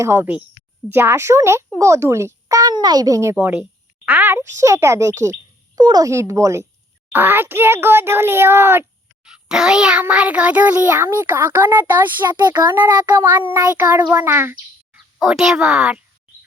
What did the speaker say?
হবে। যা শুনে গোধূলি কান্নায় ভেঙে পড়ে। আর সেটা দেখে পুরোহিত বলে, ওঠ রে গোধূলি ওঠ, তুই আমার গোধূলি, আমি কখনো তোর সাথে কোনো রকম অন্যায় করব না, উঠে পড়।